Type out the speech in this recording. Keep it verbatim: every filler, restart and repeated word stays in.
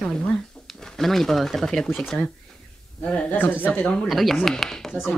On va le voir. Ah bah non, il est pas, t'as pas fait la couche extérieure. Quand Là, là, là, ça- là, il sort. t'es dans le moule. Ah bah oui, il y a le moule. Ça, c'est.